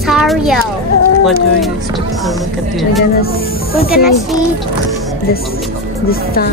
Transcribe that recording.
Ontario. What do you expect to look at here? We're gonna see the sun.